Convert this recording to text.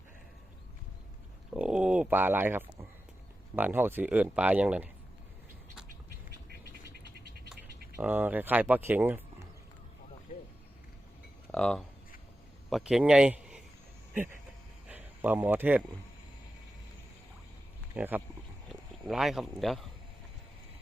โอ้ปลาลายครับ บ้านเฮาสิเอิ้นปลาหยังนั่น คล้ายๆปลาเข็งครับ อ๋อ ปลาเข็งไง ปลาหมอเทศ เนี่ยครับ ลายครับเดี๋ยว